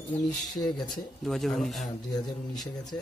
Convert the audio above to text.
19-এ গেছে। 2019। হ্যাঁ, 2019-এ গেছে।